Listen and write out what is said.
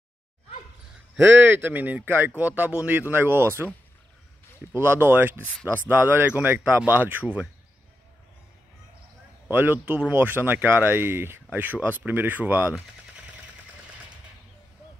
Eita, menino, Caicó tá bonito o negócio, viu? E pro lado oeste da cidade, olha aí como é que tá a barra de chuva. Olha outubro mostrando a cara aí, as primeiras chuvadas.